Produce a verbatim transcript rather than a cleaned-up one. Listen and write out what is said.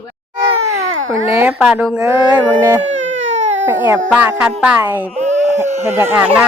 มึงเน่ป้าดุงเอ้ยมึงเน่ ไปแอบป้าคัดป้าย เพิ่นอยากอาบน้ำ.